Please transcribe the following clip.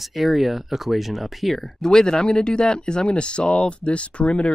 area equation up here. The way that I'm going to do that is I'm going to solve this perimeter